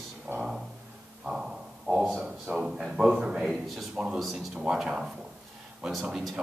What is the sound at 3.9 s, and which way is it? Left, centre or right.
A man's voice, centre.